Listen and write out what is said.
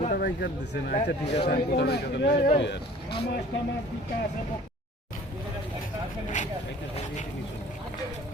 Voter I card দিছে না? আচ্ছা ঠিক আছে, আমি voter I card.